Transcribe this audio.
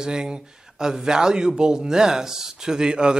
A valuableness to the other.